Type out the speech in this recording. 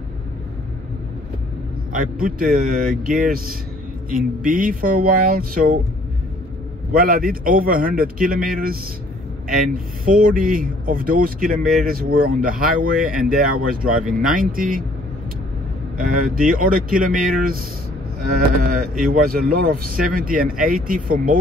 I put the gears in B for a while, so well, I did over 100 kilometers, and 40 of those kilometers were on the highway, and there I was driving 90. The other kilometers, it was a lot of 70 and 80 for most.